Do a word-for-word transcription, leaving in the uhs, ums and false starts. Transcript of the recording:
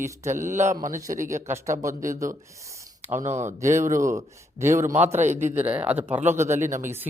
ಇಷ್ಟೆಲ್ಲ ಮನುಷ್ಯರಿಗೆ ಕಷ್ಟ ಬಂದಿದ್ದು ಅವನು ದೇವರು ದೇವರು ಮಾತ್ರ ಇದ್ದಿದ್ದರೆ ಅದು ಪರಲೋಕದಲ್ಲಿ ನಮಗೆ.